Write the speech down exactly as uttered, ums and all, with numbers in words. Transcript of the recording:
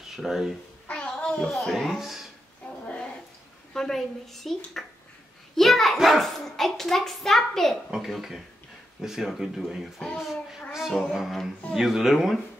Should I your face? One by my cheek. Yeah, like, like, like, like stop it. Okay, okay. Let's see how I could do it in your face. So, um, use the little one?